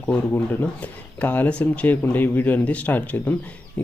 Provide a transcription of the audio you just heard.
కోరుకుంటున్నాం. ఇంకా ఆలస్యం చేయకుండా ఈ వీడియో అనేది స్టార్ట్ చేద్దాం.